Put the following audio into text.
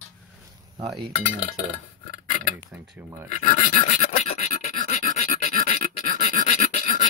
Not eating into anything too much.